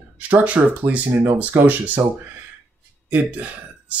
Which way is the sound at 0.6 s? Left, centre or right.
Right.